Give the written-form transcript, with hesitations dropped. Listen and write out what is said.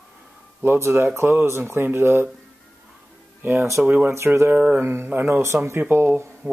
Loads of that clothes and cleaned it up. And so we went through there, and I know some people